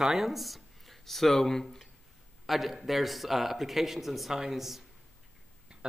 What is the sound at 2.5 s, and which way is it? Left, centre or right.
A man's voice, centre.